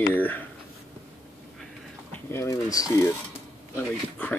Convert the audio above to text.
Here. You can't even see it. Let me crank.